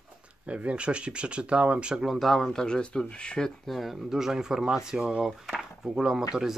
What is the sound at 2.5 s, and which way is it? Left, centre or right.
Speech, centre.